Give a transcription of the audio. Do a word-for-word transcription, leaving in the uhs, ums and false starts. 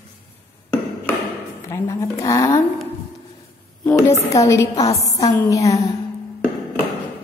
Keren banget kan? Mudah sekali dipasangnya.